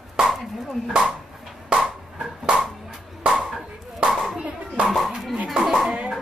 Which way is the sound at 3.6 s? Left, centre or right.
Right.